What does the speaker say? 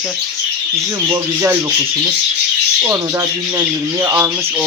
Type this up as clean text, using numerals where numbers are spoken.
Jumbo güzel bir kuşumuz. Onu da dinlendirmeye almış.